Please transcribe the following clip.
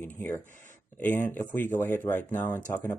Here. And if we go ahead right now and talking